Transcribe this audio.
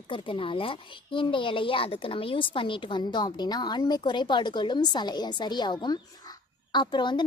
இருக்கிறதுனால இந்த இலையை அதுக்கு நம்ம யூஸ் பண்ணிட்டு வந்தோம் அப்படின்னா ஆண்மை குறைபாடுகளும் சரியாகும். அப்புறம் வந்து.